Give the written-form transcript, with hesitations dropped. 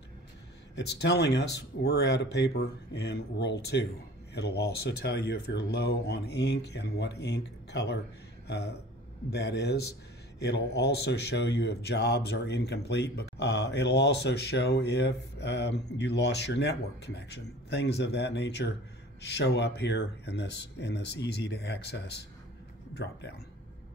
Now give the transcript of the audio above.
It's telling us we're out of paper in roll 2. It'll also tell you if you're low on ink and what ink color that is. It'll also show you if jobs are incomplete, but it'll also show if you lost your network connection. Things of that nature show up here in this easy to access drop down.